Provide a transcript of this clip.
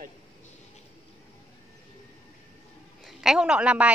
Cái hôm nọ làm bài.